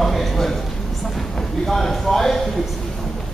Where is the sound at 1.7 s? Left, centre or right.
Centre.